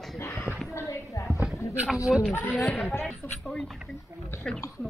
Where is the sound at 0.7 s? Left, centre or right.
Left.